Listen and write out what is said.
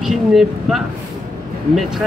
Qui n'est pas maîtresse.